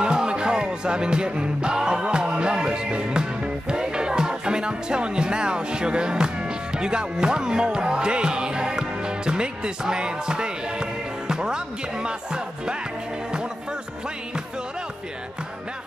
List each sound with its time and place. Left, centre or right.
0.0 s music: right